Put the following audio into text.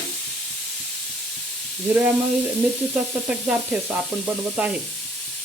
हिरव्या मिरचीचा चटकदार ठेचा आपण बनवत आहे.